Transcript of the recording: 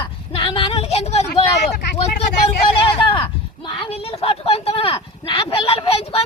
నా మనవులకి ఎందుకు వస్తువు కొనుక్కోలేదు? మా ఇల్లులు కట్టుకుంటామా? నా పిల్లలు పెంచుకుంటామా?